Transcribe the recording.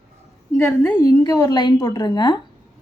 இங்கேருந்து இங்கே ஒரு லைன் போட்டுருங்க.